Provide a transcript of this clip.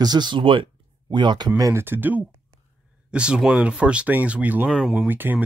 Because this is what we are commanded to do. This is one of the first things we learned when we came